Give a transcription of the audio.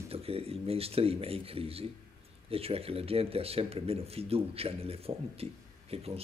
Che il mainstream è in crisi, e cioè che la gente ha sempre meno fiducia nelle fonti che